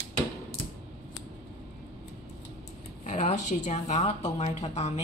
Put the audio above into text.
အဲ့တော့ရှေ့ခြမ်းက3ပိုင်းထွက်သွားမယ်။